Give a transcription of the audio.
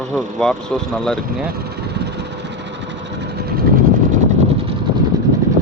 Water source நல்லா இருக்குங்க.